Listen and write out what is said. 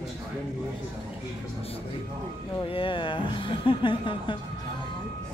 Oh yeah.